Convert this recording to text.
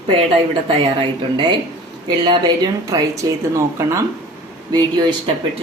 പേട ഇവിടെ തയ്യാറായിട്ടുണ്ട്. എല്ലാവരും ട്രൈ ചെയ്ത് നോക്കണം. വീഡിയോ ഇഷ്ടപ്പെട്ട്.